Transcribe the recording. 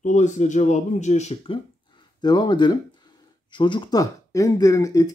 Dolayısıyla cevabım C şıkkı. Devam edelim. Çocukta en derin etki